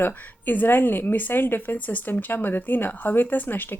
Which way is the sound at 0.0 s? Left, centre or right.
Left.